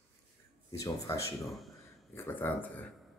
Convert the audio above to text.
Qui c'è un fascino eclatante.